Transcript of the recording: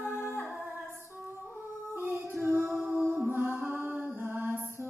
Ituma.